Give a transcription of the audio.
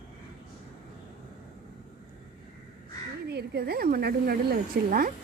மீதி இருக்கிறத நம்ம நடு நடுவில் வச்சிடலாம்.